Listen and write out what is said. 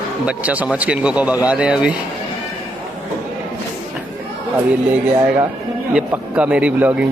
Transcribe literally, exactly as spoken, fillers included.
बच्चा समझ के इनको को भगा दें अभी। अब ये लेके आएगा, ये पक्का मेरी ब्लॉगिंग।